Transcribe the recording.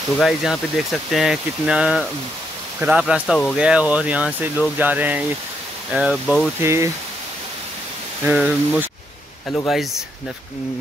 तो गाइस यहाँ पे देख सकते हैं कितना ख़राब रास्ता हो गया है और यहाँ से लोग जा रहे हैं बहुत ही। Hello guys,